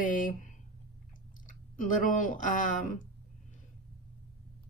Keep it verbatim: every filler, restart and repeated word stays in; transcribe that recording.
A little um,